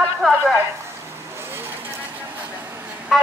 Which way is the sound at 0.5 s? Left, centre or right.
Right.